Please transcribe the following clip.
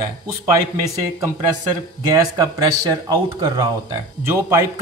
है। उस पाइप में से कंप्रेसर गैस का प्रेशर आउट कर रहा होता है। जो पाइप।